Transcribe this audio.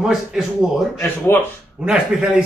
¿Cómo es? S-Works. S-Works. Una especialista.